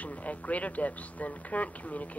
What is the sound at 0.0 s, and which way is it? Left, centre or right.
Speech, left.